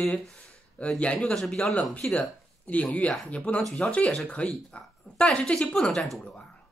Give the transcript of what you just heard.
研究的是比较冷僻的领域啊，也不能取消，这也是可以啊。但是这些不能占主流啊。